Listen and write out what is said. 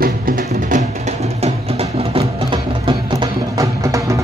(no speech)